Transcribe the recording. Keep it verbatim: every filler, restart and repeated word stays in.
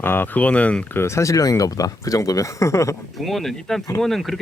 아, 그거는 그 산신령인가 보다. 그 정도면. 붕어는 일단 붕어는 그렇게.